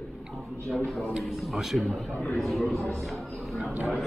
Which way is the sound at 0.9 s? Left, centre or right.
Centre.